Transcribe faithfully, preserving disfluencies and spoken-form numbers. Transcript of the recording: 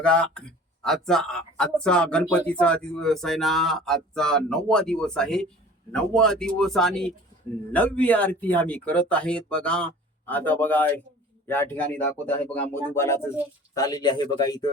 बघा, आजचा आजचा गणपतीचा दिवस आहे ना, आजचा नववा दिवस आहे. नववा दिवस आणि नववी आरती आम्ही करत आहेत. बघा, आता बघा, या ठिकाणी दाखवत आहे. बघा, मधुबालाच चाललेले आहे बघा इथं.